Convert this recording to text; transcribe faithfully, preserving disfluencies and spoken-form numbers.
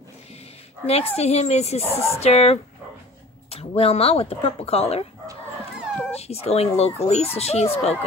Next to him is his sister Wilma with the purple collar. She's going locally, so she is focused.